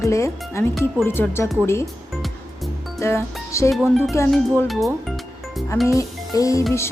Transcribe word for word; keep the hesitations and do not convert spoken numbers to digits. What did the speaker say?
আমি কি পরিচর্যা করি। তা সেই বন্ধুকে আমি বলবো, আমি এই বিষয়ে।